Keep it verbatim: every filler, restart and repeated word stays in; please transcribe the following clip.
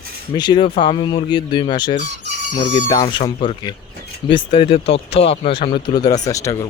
মিশরীয় ফাওমি মুরগির দুই মাসের মুরগির দাম সম্পর্কে বিস্তারিত তথ্য আপনার সামনে তুলে ধরার চেষ্টা করব।